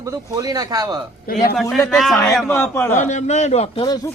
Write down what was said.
બધું ખોલી નખાવે. એ ખુલે તે સાઈડમાં પડે. પણ એમ નહીં, ડોક્ટરે શું?